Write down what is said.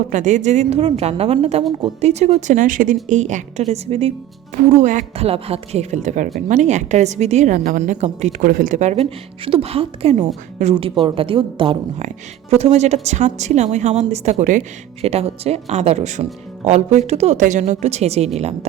আপনাদের, যেদিন ধরুন রান্নাবান্না তেমন করতে ইচ্ছে করছে না, সেদিন এই একটা রেসিপি দিয়ে পুরো এক থালা ভাত খেয়ে ফেলতে পারবেন। মানে একটা রেসিপি দিয়ে রান্নাবান্না কমপ্লিট করে ফেলতে পারবেন। শুধু ভাত কেন, রুটি পরোটা দিয়েও দারুণ হয়। প্রথমে যেটা ছাঁচছিলাম ওই হামানদিস্তা করে, সেটা হচ্ছে আদা রসুন, অল্প একটু তো, তাই জন্য একটু ছেঁচেই নিলাম।